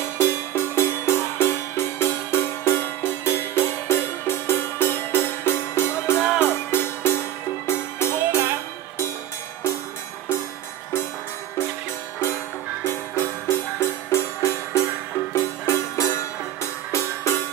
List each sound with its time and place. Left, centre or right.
0.2 s music: left
12.8 s music: left